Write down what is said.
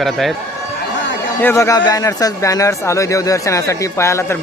करत आहेत. हे बघा, बॅनर्सच बॅनर्स. आलोय देवदर्शनासाठी, पायाला तर.